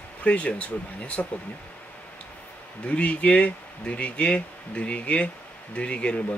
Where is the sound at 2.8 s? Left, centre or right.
Left.